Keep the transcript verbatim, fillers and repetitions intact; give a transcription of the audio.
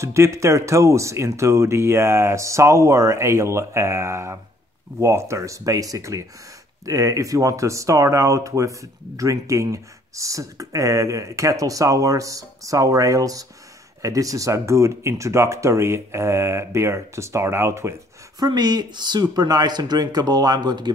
To dip their toes into the uh, sour ale uh, waters, basically. Uh, if you want to start out with drinking uh, kettle sours, sour ales, uh, this is a good introductory uh, beer to start out with. For me, super nice and drinkable. I'm going to give